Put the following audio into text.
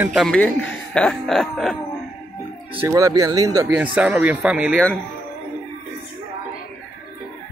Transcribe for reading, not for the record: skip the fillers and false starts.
También. SeaWorld es bien lindo, bien sano, bien familiar.